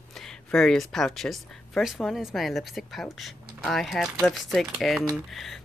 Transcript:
Various pouches. First one is my lipstick pouch. I have lipstick in